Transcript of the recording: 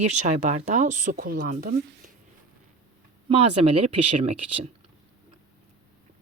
Bir çay bardağı su kullandım. Malzemeleri pişirmek için.